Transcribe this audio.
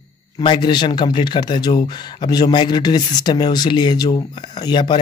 Migration complete करता है, जो अपनी जो माइग्रेटरी सिस्टम है उसके लिए जो यहाँ पर।